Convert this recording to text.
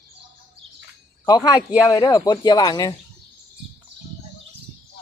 เขาค่าเกียร์ไว้เด้อปลดเกียร์ว่างเนี่ย